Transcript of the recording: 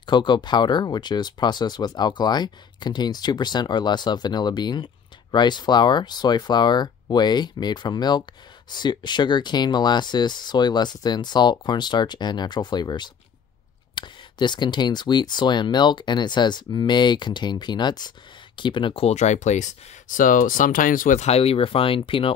Cocoa powder, which is processed with alkali, contains 2% or less of vanilla bean. Rice flour, soy flour, whey, made from milk, sugar cane molasses, soy lecithin, salt, cornstarch, and natural flavors. This contains wheat, soy, and milk, and it says may contain peanuts. Keep in a cool, dry place. So sometimes with highly refined peanut